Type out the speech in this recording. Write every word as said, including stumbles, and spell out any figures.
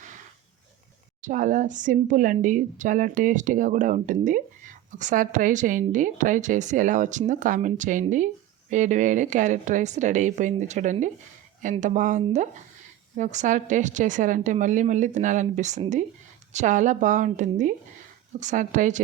చాలా సింపుల్ అండి, చాలా టేస్టీగా కూడా ఉంటుంది. ఒకసారి ట్రై చేయండి. ట్రై చేసి ఎలా వచ్చిందో కామెంట్ చేయండి. వేడి వేడి carrot rice ready అయిపోయింది చూడండి, ఎంత బాగుందో. ఒకసారి టేస్ట్ చేశారంటే మళ్ళీ మళ్ళీ తినాలనిపిస్తుంది. చాలా బాగుంటుంది. ఒకసారి ట్రై.